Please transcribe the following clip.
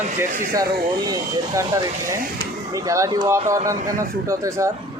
Jersey sir, only Jersey అంటారు వీటిని. మీకు ఎలాంటి వాతావరణానికైనా సూట్ అవుతాయి సార్.